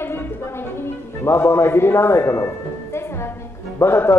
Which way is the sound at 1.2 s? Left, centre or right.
Left.